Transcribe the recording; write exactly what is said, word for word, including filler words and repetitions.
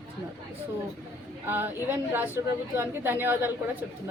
So even రాష్ట్ర ప్రభుత్వానికి ధన్యవాదాలు కూడా చెప్తున్నారు.